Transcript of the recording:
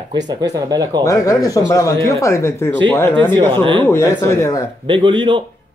Questa è una bella cosa. Guarda, guarda che sono bravo anch'io a fare il ventriloquo, Sì, non è mica solo lui, sta a vedere. Begolino.